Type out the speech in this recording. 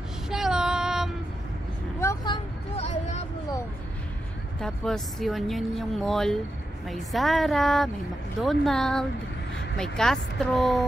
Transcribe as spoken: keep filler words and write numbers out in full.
Shalom! Welcome to I Love Love. Tapos yun, yun yung mall. May Zara, may McDonald, may Castro.